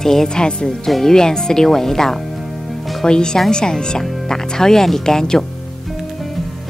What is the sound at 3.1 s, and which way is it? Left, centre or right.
Speech, centre.